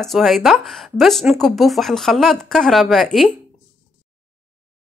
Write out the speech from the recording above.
هيدا باش نكبوه في واحد الخلاط كهربائي.